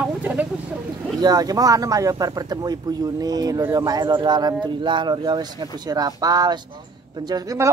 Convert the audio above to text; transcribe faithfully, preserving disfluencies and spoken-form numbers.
Aku jane kesel. Iya, iki mau anu ayo bar bertemu Ibu Yuni, lur yo mae lur yo alhamdulillah lur yo wis ngedusi rapa, wis benci iki melok.